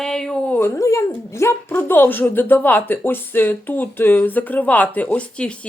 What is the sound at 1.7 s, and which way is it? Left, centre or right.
Speech, left.